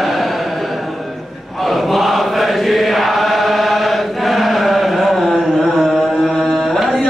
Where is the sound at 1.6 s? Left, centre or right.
Centre.